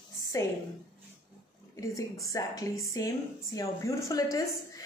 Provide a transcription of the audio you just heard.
Same. It is exactly same. See how beautiful it is.